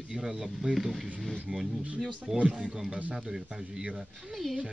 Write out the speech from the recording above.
Yra labai daug žymių žmonių, sportininkų, ambasadorių ir, pavyzdžiui, yra.